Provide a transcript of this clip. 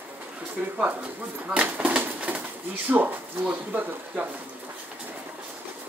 Ты перехватывать будешь, на. Еще. Ну вот куда ты тянешь?